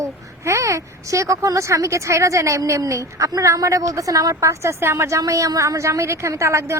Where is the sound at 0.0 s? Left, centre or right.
Right.